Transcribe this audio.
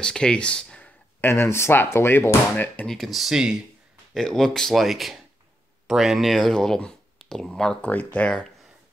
Case and then slap the label on it, and you can see it looks like brand new. There's a little mark right there.